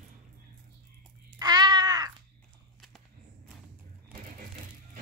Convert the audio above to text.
Ah!